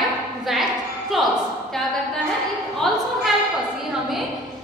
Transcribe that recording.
Wet clothes. क्या करता है? It also help us, ये हमें।